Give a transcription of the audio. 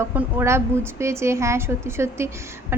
তখন ওরা বুঝবে যে হ্যাঁ, সত্যি সত্যি।